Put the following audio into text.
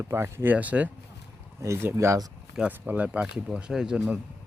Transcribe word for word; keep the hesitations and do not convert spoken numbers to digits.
পাখি আসে, এই যে গাছ গাছপালায় পাখি বসে, এই জন্য।